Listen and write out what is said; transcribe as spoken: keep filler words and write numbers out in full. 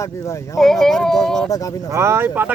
লাগবে ভাই, আমার বাড়ির দশ বারোটা গাভিন আছে। ভাই পাটা।